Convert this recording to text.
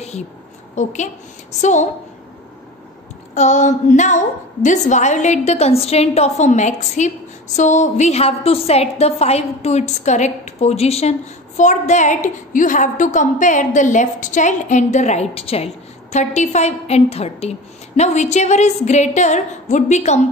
Heap. Okay, so now this violate the constraint of a max heap. So we have to set the 5 to its correct position. For that, you have to compare the left child and the right child, 35 and 30. Now whichever is greater would be